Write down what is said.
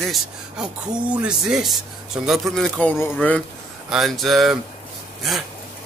This? How cool is this? So I'm going to put them in the cold water room, and yeah.